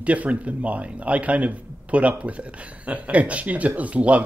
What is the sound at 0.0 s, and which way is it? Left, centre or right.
A man's voice, right.